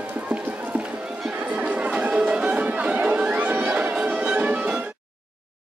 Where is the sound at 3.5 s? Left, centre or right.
Centre.